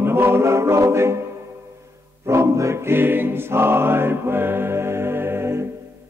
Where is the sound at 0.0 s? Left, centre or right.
Right.